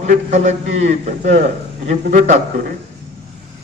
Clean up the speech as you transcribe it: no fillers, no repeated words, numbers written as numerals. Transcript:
Chocolate खाला की त्याचं हे कुठं टाकतो रे?